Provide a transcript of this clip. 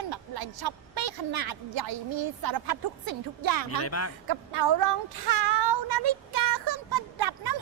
แบบแหล่งช้อปปิ้งขนาดใหญ่มีสารพัดทุกสิ่งทุกอย่างทั้ง มีอะไรบ้าง กระเป๋ารองเท้า นาฬิกาเครื่องประดับน้ำ